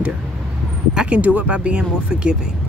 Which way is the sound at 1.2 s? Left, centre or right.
Right.